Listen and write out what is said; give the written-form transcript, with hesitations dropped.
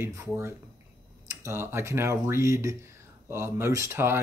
For it. I can now read most Thai.